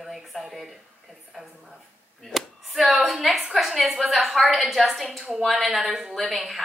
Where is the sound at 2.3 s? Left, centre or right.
Centre.